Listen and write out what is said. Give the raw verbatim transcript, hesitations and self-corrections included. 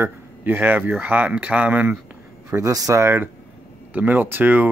You have your hot and common for this side. The middle two.